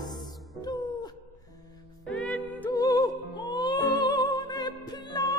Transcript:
Du, wenn du ohne Plan.